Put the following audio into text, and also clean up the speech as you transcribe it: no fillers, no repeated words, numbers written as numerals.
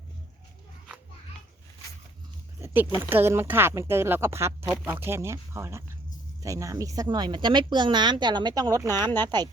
พลาสติกมันเกินมันขาดมันเกินเราก็พับทบเอาแค่นี้พอละ ใส่น้ำอีกสักหน่อยมันจะไม่เปลืองน้ำแต่เราไม่ต้องรดน้ำนะใส่